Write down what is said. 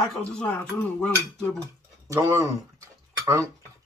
Like this one, I don't know where on the table. Don't worry.